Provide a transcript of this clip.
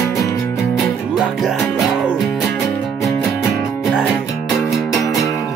Rock and roll. Hey.